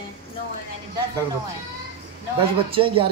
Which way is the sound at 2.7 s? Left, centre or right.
Centre.